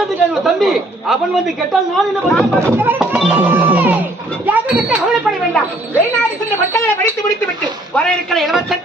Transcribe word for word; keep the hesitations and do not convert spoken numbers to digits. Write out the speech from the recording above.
தம்பி அவன் வந்து கேட்டால் நான் என்ன பண்ணுவேன்? யாரும் கவலைப்பட வேண்டாம். வெளிநாடு சென்ற பட்டங்களை படித்து முடித்து விட்டு வர இருக்கிற இளவரசர்.